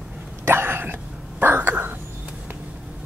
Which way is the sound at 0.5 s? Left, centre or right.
Right.